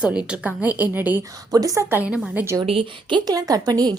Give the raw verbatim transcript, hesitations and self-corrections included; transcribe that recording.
சொல்லிட்டு இருக்காங்க. என்னடி புதுசாக கல்யாணமான ஜோடி கேக்கெல்லாம் கட் பண்ணி.